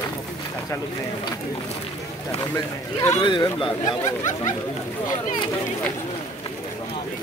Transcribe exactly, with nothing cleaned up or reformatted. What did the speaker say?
चाचा लोग नहीं।